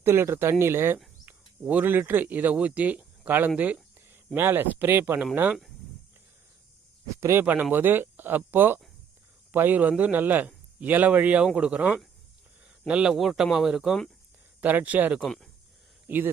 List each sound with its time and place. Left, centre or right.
0.0 s speech: right
1.2 s speech: right
7.2 s speech: right
7.4 s speech: right; by 13.9 s centre
14.6 s speech: right
15.2 s speech: centre
16.0 s speech: right